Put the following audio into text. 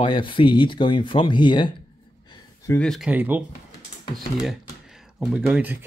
Wire feed going from here through this cable, this here, and we're going to